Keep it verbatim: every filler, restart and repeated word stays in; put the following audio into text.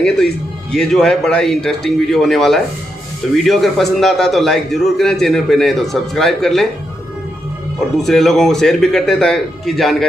तो ये जो है बड़ा ही इंटरेस्टिंग वीडियो होने वाला है। तो वीडियो अगर पसंद आता है तो लाइक ज़रूर करें, चैनल पर नए तो सब्सक्राइब कर लें और दूसरे लोगों को शेयर भी करते हैं ताकि जानकारी।